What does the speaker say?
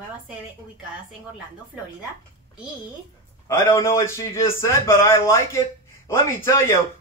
Nueva sede ubicadas en Orlando, Florida. Y I don't know what she just said, but I like it. Let me tell you,